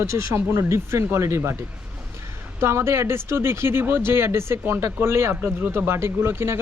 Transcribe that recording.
হচ্ছে সম্পূর্ণ ডিফারেন্ট কোয়ালিটির বাটিক। তো আমাদের অ্যাড্রেসটাও দেখিয়ে দিব, যে অ্যাড্রেসে কন্ট্যাক্ট করলেই আপনার দ্রুত বাটিকগুলো কেনাকাটা।